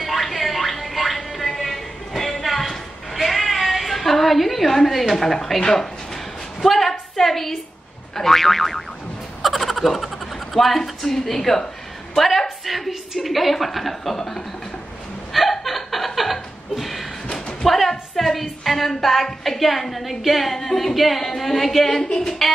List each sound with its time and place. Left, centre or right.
0.0 s music: centre
2.4 s a sound: centre
5.2 s a woman's voice: centre
5.7 s a sound: centre
7.2 s a woman's voice: centre
9.4 s a sound: centre
10.8 s a woman's voice: centre
14.1 s a woman's voice: centre
15.3 s chuckle: centre
17.3 s a sound: left
17.6 s a woman's voice: centre
21.9 s speech: left